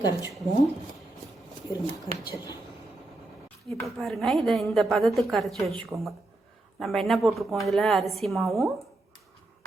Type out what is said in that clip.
கரைச்சிக்குவோம். இருங்க, கரைச்சிடுறேன். இப்போ பாருங்கள், இதை இந்த பதத்துக்கு கரைச்சி வச்சுக்கோங்க. நம்ம என்ன போட்டிருக்கோம் இதில்? அரிசி மாவும்.